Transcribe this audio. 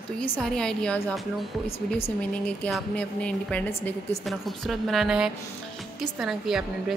तो ये सारे आइडियाज़ आप लोगों को इस वीडियो से मिलेंगे कि आपने अपने इंडिपेंडेंस डे को किस तरह खूबसूरत बनाना है, किस तरह की आपने ड्रेस।